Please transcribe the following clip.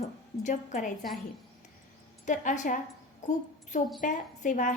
जप करायचा आहे. तर अशा खूप सोप्या सेवा.